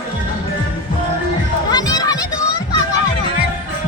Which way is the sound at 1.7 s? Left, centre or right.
Centre.